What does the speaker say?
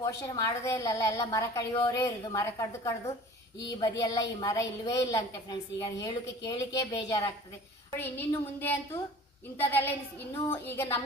ಪೋಷಣೆ ಮಾಡೋದೇ ಇಲ್ಲಲ್ಲ, ಎಲ್ಲ ಮರ ಕಡಿಯುವವರೇ ಇರೋದು. ಮರ ಕಡ್ದು ಕಡ್ದು ಈ ಬದಿಯೆಲ್ಲ ಈ ಮರ ಇಲ್ಲವೇ ಇಲ್ಲ ಅಂತೆ ಫ್ರೆಂಡ್ಸ್. ಈಗ ಹೇಳಲಿಕ್ಕೆ ಕೇಳಲಿಕ್ಕೆ ಬೇಜಾರಾಗ್ತದೆ ನೋಡಿ. ಇನ್ನಿನ್ನು ಮುಂದೆ ಅಂತೂ ಇಂಥದ್ದೆಲ್ಲ ಇನ್ನೂ ಈಗ ನಮ್ಮ.